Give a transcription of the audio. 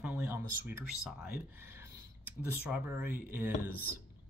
Definitely on the sweeter side. The strawberry is